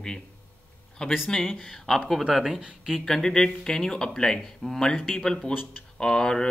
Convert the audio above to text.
अब इसमें आपको बता दें कि candidate can you apply multiple post और।